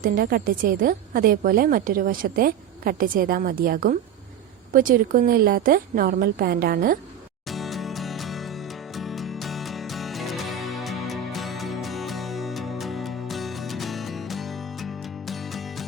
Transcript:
Cut ചെയ്ത് അതേപോലെ മറ്റൊരു വശത്തെ കട്ട് ചെയ്താൽ മതിയാകും. ഇപ്പോൾ ചുരുക്കമൊന്നും ഇല്ലാത്ത നോർമൽ പാൻറ്റാണ്.